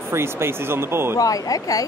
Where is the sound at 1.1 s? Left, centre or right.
Left.